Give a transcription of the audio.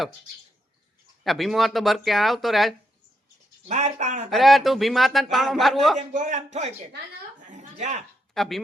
આ ભીમો તો બરકે આવતો રે. માર પાણો. અરે તું ભીમા હતા ને પાણો મારવો. ગોળામ થોય કે જા. આ ભીમા.